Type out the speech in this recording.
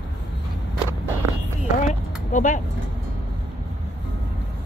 All right, go back.